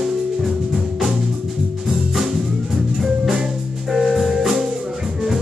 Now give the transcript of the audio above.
(no speech)